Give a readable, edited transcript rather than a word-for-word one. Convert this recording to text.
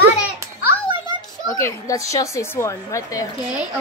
Got it. Oh, I got short. Okay, that's Chelsea's one right there. Okay.